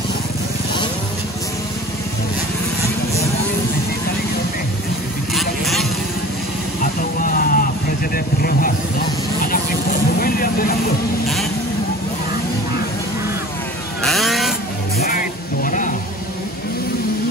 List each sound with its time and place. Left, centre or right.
5.3 s vehicle: centre
7.2 s vehicle: left
10.1 s vehicle: left
14.0 s vehicle: centre
15.0 s a sound: left